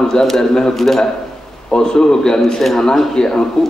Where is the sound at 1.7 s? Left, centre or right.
Left.